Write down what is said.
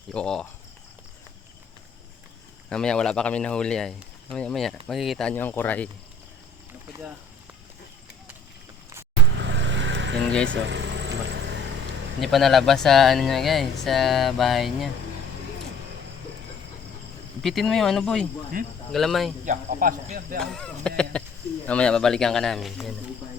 Yo. Mamaya wala pa kami nahuli ay. Mamaya maya makikita nyo ang kuray. Yan guys oh. Hindi pa nalabas sa ano niya guys, sa bahay niya. Ipitin mo yung ano boy. Hmm? Galamay. Yeah, papasok yan. Mamaya babalikan ka namin. Yan.